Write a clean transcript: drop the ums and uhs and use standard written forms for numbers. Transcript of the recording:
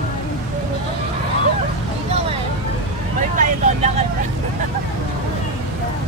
Balik tayo doon, lakad.